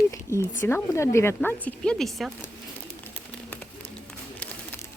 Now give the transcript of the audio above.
І ціна буде 19,50.